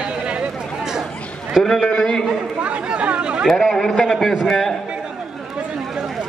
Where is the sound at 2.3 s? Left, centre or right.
Right.